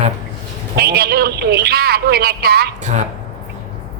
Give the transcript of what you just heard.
บ แต่อย่าลืม 05 ด้วยนะจ๊ะ ครับ